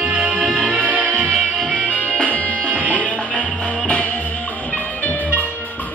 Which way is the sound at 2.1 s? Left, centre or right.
Left.